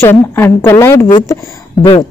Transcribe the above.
And collide with both.